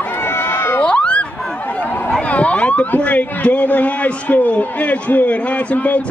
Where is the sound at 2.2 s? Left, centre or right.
Left.